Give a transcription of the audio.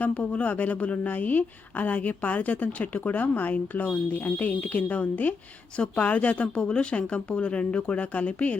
పువ్వులు అవైలబుల్ ఉన్నాయి. అలాగే పారిజాతం చెట్టు కూడా మా ఇంట్లో ఉంది, అంటే ఇంటి కింద ఉంది. సో పారిజాతం పువ్వులు, శంఖం పువ్వులు రెండు కూడా కలిపి.